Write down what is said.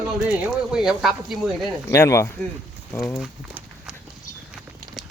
เราดิ โอ้ย ยังขับกี่มือได้เนี่ย แม่นบ่ โอ้